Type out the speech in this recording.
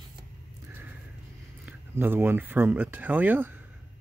Another one from Italia.